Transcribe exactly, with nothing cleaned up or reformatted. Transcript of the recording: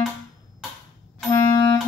(no speech)